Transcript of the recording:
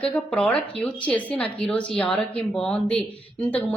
చక్కగా product use చేసి నాకు ఈరోజు ఈ ఆరోగ్యం బాగుంది. ఇంతకు.